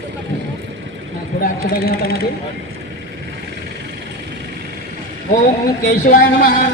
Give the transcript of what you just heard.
थोडा अक्षता घ्या हातामध्ये. ओम केशवाय नमः.